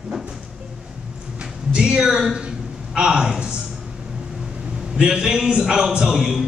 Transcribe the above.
Dear eyes, there are things I don't tell you.